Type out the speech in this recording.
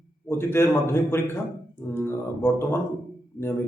অতীতের মাধ্যমিক পরীক্ষা, বর্তমান নিয়মিত।